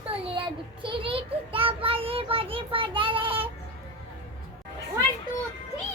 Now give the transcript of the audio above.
1 2 3.